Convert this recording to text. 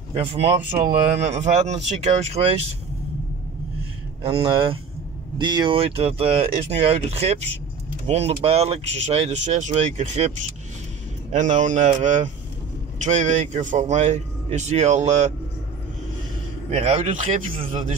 Ik ben vanmorgen al met mijn vader naar het ziekenhuis geweest. En die, hoe heet dat, is nu uit het gips. Wonderbaarlijk, ze zeiden 6 weken gips. En nou na 2 weken volgens mij is die al weer uit het gips. Dus dat is